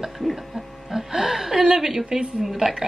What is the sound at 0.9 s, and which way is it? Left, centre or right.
Music, centre.